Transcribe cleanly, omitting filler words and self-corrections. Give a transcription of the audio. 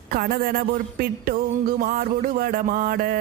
கனதன பொற்பிட்டோங்கு மார்பொடு வடமாட.